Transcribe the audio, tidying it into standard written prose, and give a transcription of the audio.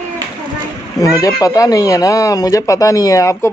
मुझे पता नहीं है ना, मुझे पता नहीं है, आपको।